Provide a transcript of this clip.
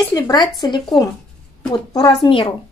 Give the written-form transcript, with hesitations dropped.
Если брать целиком, вот по размеру.